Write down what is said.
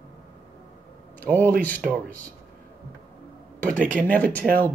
All these stories. But they can never tell.